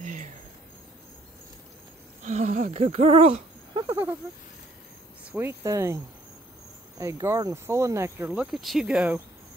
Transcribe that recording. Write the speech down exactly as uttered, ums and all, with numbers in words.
There. Ah, oh, good girl. Sweet thing. A garden full of nectar. Look at you go.